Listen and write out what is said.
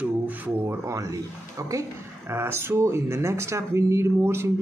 to 4 only. Okay, so in the next step we need more.